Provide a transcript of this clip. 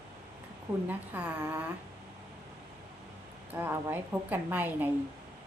ขอบคุณนะคะ ก็เอาไว้พบกันใหม่ใน